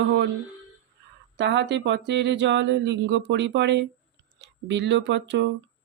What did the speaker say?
হন। তাহাতে পত্রের জল লিঙ্গ পড়ে বিল্বপত্র।